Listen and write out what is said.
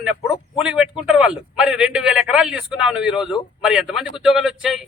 ఉన్నప్పుడు కూలికి పెట్టుకుంటారు వాళ్ళు. మరి 2000 ఎకరాలు తీసుకున్నావు నువ్వు ఈ రోజు, మరి ఎంతమందికి ఉద్యోగాలు వచ్చాయి?